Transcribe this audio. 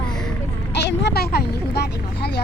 ไอเอ็มถ้าไปฝั่งนี้คือบ้านเองเหรอถ้าเลี้ยว